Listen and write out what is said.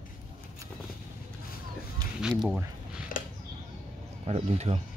Gimbal này hoạt động bình thường.